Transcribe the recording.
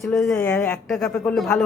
ছিল যে একটা কাপে করলে ভালো।